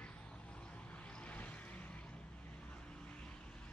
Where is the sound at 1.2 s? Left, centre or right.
Left.